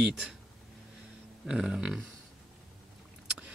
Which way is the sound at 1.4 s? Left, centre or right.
Centre.